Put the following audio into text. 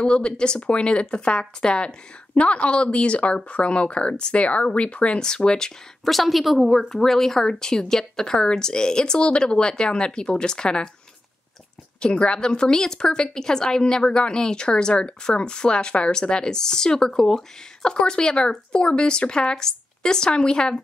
A little bit disappointed at the fact that not all of these are promo cards. They are reprints, which for some people who worked really hard to get the cards, it's a little bit of a letdown that people just kind of can grab them. For me, it's perfect because I've never gotten any Charizard from Flashfire, so that is super cool. Of course, we have our 4 booster packs. This time we have